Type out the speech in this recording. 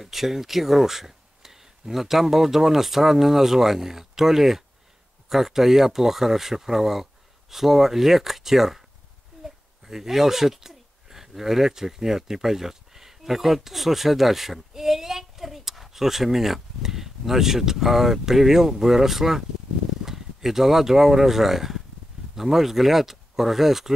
Черенки груши. Но там было довольно странное название. То ли как-то я плохо расшифровал. Слово лектер. Я уж... Электрик? Нет, не пойдет. Так вот, слушай дальше. Электрик. Слушай меня. Значит, привил, выросла и дала два урожая. На мой взгляд, урожай исключительно.